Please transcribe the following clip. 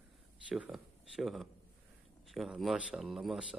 شوفها شوفها شوفها، ما شاء الله ما شاء.